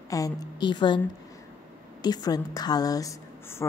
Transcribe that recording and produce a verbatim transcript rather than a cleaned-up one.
and even different colors.